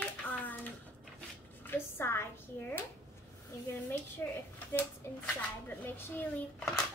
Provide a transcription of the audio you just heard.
On the side here, you're going to make sure it fits inside, but make sure you leave